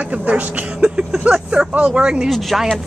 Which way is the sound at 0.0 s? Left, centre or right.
Right.